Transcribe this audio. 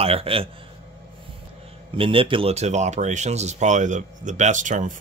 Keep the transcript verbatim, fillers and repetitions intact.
Manipulative operations is probably the, the best term.